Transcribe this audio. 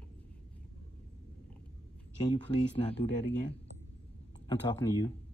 Can you please not do that again? I'm talking to you.